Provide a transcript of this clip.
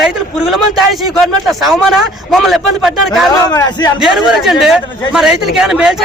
రైతులు పురుగుల మందు తాగేసి గవర్నమెంట్ లో సామాన మమ్మల్ని ఇబ్బంది పెట్టడానికి కారణం దేని గురించి అండి? మా రైతులకి ఏమైనా మేలు.